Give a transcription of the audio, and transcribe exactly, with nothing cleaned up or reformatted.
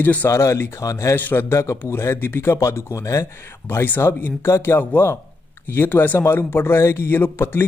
जो सारा अली खान है, श्रद्धा कपूर है, दीपिका पादुकोण है, भाई साहब इनका क्या हुआ? ये तो ऐसा मालूम पड़ रहा है कि ये लोग पतली।